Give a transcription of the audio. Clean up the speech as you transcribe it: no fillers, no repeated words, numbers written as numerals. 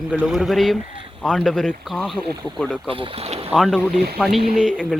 எங்கள் ஒவ்வொருவரையும் ஆண்டவருக்காக ஒப்பு கொடுக்கவும், ஆண்டவருடைய பணியிலே எங்களை.